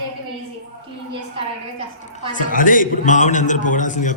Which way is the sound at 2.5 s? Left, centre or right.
Left.